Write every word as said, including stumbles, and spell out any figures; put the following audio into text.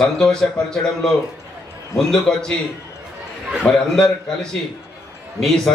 సంతోషపరచడంలో ముందుకొచ్చి మరి అందరు కలిసి మీ.